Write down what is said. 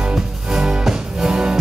(no speech)